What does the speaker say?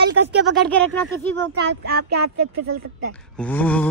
कस के पकड़ के रखना, किसी को आपके हाथ से फिसल सकता है।